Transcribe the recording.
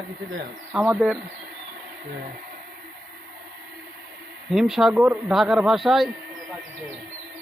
আমাদের হিমসাগর ঢাকার ভাষায়।